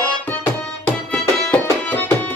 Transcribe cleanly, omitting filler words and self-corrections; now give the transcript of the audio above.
(no speech)